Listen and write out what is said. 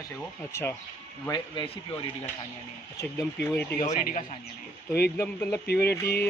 है वो। वैसी प्योरिटी का शामियाना है। अच्छा, एकदम प्योरिटी का। प्योरिटी का शामियाना है। तो एकदम मतलब प्योरिटी।